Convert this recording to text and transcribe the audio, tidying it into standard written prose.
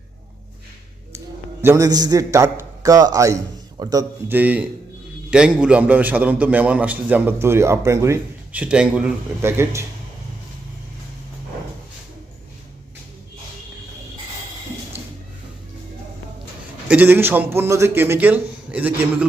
যেমন দেখতেছি যে টাটকা আই, অর্থাৎ যে ট্যাঙ্কগুলো আমরা সাধারণত মেহমান আসলে যে আমরা তৈরি আপ্যায়ন করি, সে ট্যাঙ্কগুলোর প্যাকেট। এই যে দেখুন সম্পূর্ণ যে কেমিক্যাল, এই যে কেমিক্যাল।